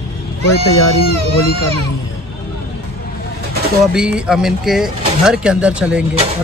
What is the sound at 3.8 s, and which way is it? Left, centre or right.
Speech, centre.